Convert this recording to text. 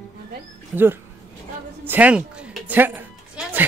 हजुर छ्याङ छ्याङ।